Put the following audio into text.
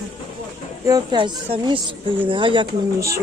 І опять самі спини. А як мені ще?